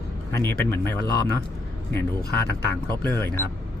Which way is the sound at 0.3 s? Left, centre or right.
Centre.